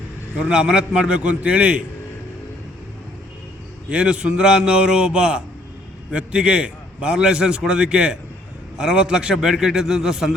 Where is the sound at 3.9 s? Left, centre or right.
Centre.